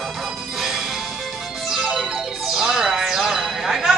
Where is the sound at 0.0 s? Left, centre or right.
Centre.